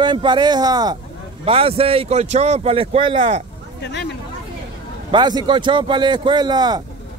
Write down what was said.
En pareja, base y colchón para la escuela. Base y colchón para la escuela.